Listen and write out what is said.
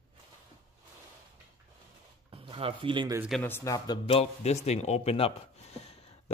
I have a feeling that it's gonna snap the belt. This thing open up.